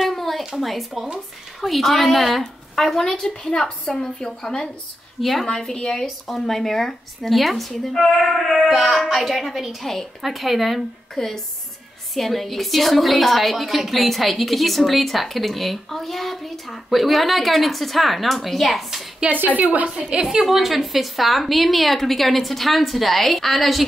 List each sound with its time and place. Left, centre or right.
0.1 s a sound: centre
0.6 s a woman's voice: centre
5.2 s a woman's voice: centre
11.1 s a woman's voice: centre
19.4 s a woman's voice: right
19.9 s a woman's voice: right
20.2 s a woman's voice: centre